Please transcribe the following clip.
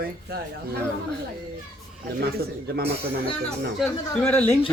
যে মামা কই, মামা কই, নাও। তুমি একটা লিংক।